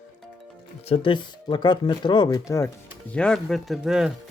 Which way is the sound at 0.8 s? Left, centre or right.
Left.